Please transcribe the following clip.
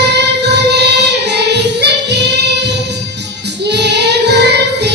ये।